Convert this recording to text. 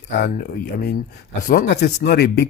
And I mean, as long as it's not a big